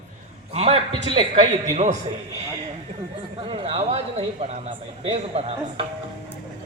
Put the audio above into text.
मैं पिछले कई दिनों से, आवाज नहीं बढ़ाना भाई, बेस बढ़ाना।